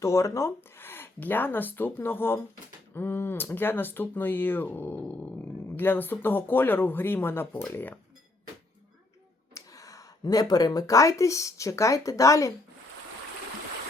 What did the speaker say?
Повторно для наступного кольору в грі Монополія. Не перемикайтесь, чекайте далі.